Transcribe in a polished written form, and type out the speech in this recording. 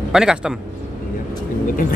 Oh, ini custom. Iya.